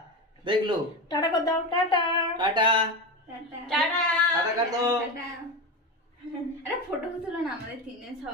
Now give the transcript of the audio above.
देख लो। टाटा कर दो, टाटा। टाटा। टाटा। टाटा कर दो। আরে ফটো তুলো না আমাদের তিনজন।